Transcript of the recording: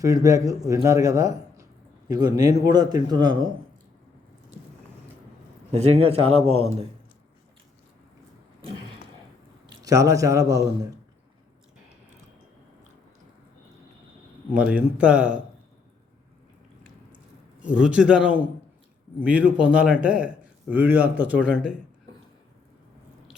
Feedback విన్నారు కదా. ఇగో నేను కూడా తింటున్నాను. నిజంగా చాలా బాగుంది, చాలా చాలా బాగుంది. మరి ఇంత రుచిదనం మీరు పొందాలంటే వీడియో అంతా చూడండి.